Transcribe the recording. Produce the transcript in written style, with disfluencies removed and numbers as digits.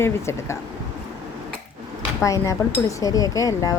വേവിച്ചെടുക്കാം. പൈനാപ്പിൾ പുളിശ്ശേരിയൊക്കെ.